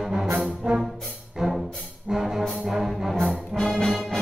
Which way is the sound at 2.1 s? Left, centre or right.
Centre.